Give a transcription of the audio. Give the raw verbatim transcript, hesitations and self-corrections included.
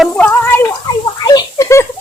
ว้ายว้ายว้าย